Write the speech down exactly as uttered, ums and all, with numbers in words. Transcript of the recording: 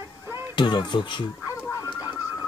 Did I fix you?